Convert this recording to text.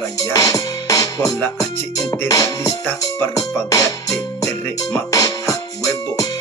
Rayar con la H entera lista para pagarte, te remato, ja, huevo.